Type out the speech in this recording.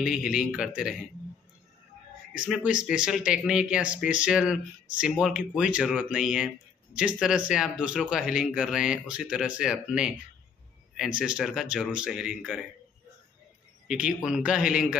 Healing करते रहें। इसमें कोई स्पेशल टेक्निक या स्पेशल सिंबल की कोई ज़रूरत नहीं है। जिस तरह से आप दूसरों का हीलिंग कर रहे हैं उसी तरह से अपने एंसेस्टर का ज़रूर से हीलिंग करें, क्योंकि उनका हीलिंग।